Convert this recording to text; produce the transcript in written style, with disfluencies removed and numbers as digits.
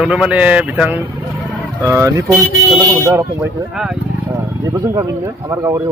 माने बिथां निपम लोगो मोनदों आरो फंबायखौ, बेबो जों गामिनिनो आमार गावरि।